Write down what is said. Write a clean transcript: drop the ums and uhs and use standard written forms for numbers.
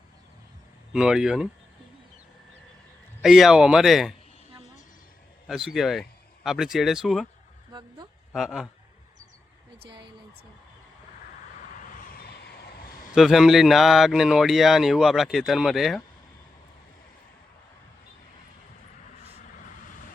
નોળીઓ ની. અહીં આવો અમારે. આ શું કહેવાય, આપણે ચેડે શું? હા. હા. તો ફેમિલી, નાગ ને નોડિયા ને એવું આપણા ખેતરમાં રહે. હા.